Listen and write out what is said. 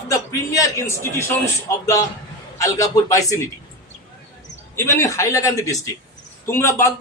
The premier institutions of the Algapur vicinity, even in Hailakandi district. তোমরা ভাগ্য।